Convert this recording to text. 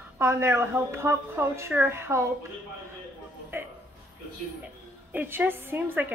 On there will help pop culture, help. It just seems like